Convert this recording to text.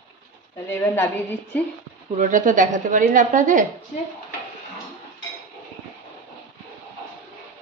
তাহলে এবার নামিয়ে দিচ্ছি। পুরোটা তো দেখাতে পারি না আপনাদের।